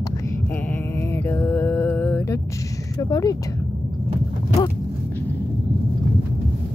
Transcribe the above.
And that's about it.